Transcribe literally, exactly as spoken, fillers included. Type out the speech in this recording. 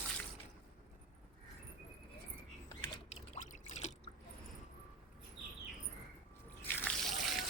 (no speech)